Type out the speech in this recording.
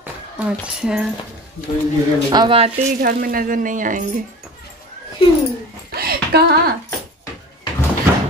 अच्छा, अब आते ही घर में नजर नहीं आएंगे। कहाँ?